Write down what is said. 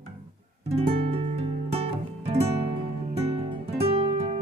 (no speech)